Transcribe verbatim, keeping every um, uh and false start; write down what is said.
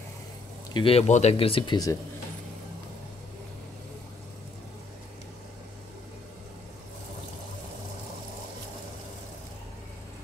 क्योंकि ये बहुत एग्रेसिव फिश है।